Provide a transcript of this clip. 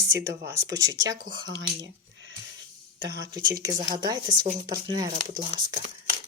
До вас, почуття кохання. Так, ви тільки загадайте свого партнера, будь ласка.